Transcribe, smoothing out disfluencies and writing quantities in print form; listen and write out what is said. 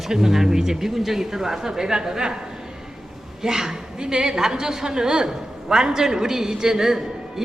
설명하고 이제 미군정이 들어와서 맥아더가 야, 니네 남조선은 완전 우리 이제는.